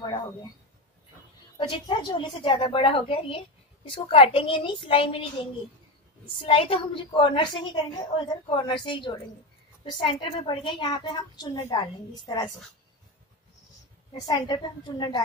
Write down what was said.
बड़ा हो गया और जितना झोली से ज्यादा बड़ा हो गया ये, इसको काटेंगे नहीं, सिलाई में नहीं देंगे। सिलाई तो हम कॉर्नर से ही करेंगे और इधर कॉर्नर से ही जोड़ेंगे। तो सेंटर में बढ़ गया, यहाँ पे हम चुन्नट डाल लेंगे इस तरह से। सेंटर पे हम चुन्नट डाल।